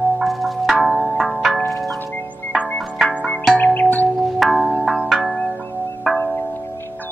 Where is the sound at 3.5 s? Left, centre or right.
Left.